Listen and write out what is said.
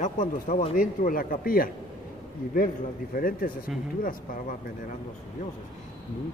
Ya cuando estaba dentro de la capilla y ver las diferentes esculturas, estaba venerando a sus dioses.